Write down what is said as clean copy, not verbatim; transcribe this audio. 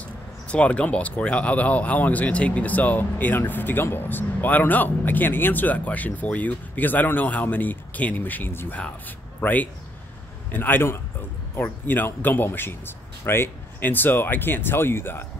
It's a lot of gumballs, Corey. How long is it going to take me to sell 850 gumballs? Well, I don't know. I can't answer that question for you because I don't know how many candy machines you have, right? And I don't, or, you know, gumball machines, right? And so I can't tell you that.